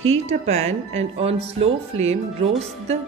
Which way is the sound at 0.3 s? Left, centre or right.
Centre.